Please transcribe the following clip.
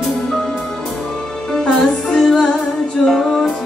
明日はジョージ。